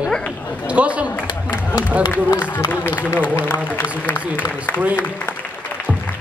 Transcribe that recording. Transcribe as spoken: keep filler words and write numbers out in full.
Tko sam? I have a good reason to believe that you know who am I because you can see it on the screen.